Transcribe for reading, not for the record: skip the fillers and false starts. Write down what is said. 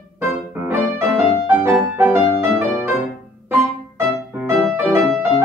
(no speech)